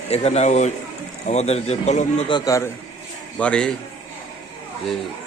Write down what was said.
এখানে ওই আমাদের যে কলন্দ কাকার বাড়ি, যে।